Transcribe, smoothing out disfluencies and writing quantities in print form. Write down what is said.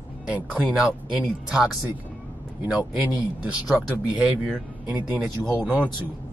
And clean out any toxic, you know, any destructive behavior, anything that you hold on to.